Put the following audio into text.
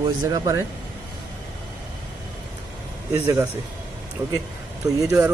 वो इस जगह पर है, इस जगह से। ओके, तो ये जो एरो।